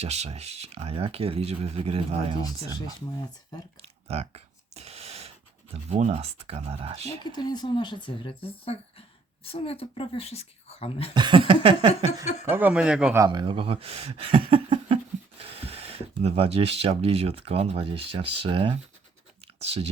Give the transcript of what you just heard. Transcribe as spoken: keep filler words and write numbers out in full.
Sześć. A jakie liczby wygrywające? dwadzieścia sześć moja cyferka. Tak. Dwunastka na razie. Jakie to nie są nasze cyfry? To jest tak, w sumie to prawie wszystkie kochamy. Kogo my nie kochamy? No, kocho... dwadzieścia bliziutko, dwadzieścia trzy, trzydzieści.